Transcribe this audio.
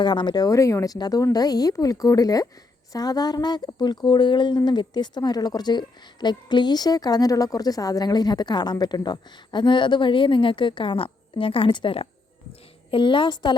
കാണാൻ പറ്റും ഓരോ യൂണിറ്റിന്റെ. അതുകൊണ്ട് ഈ പുൽക്കൂടിൽ സാധാരണ പുൽക്കൂടുകളിൽ നിന്നും വ്യത്യസ്തമായിട്ടുള്ള കുറച്ച് ലൈക്ക് ക്ലീശ കളഞ്ഞിട്ടുള്ള കുറച്ച് സാധനങ്ങൾ ഇതിനകത്ത് കാണാൻ പറ്റുന്നുണ്ടോ? അത് വഴിയേ നിങ്ങൾക്ക് കാണാം, ഞാൻ കാണിച്ചു തരാം. എല്ലാ സ്ഥല.